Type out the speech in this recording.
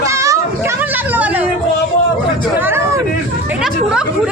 কেমন লাগলো বলো? দারুণ। এটা পুরো ঘুরে।